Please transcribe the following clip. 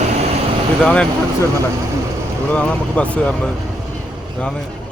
ഇതാണ് എൻട്രൻസ് വരുന്നല്ലേ. ഇവിടെ നിന്നാണ് നമുക്ക് ബസ് കയറേണ്ടത്. ഇതാണ്.